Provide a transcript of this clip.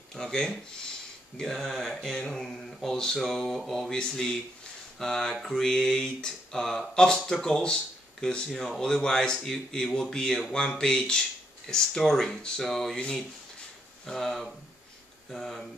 Okay, and also obviously create obstacles, because otherwise it will be a one-page story. So you need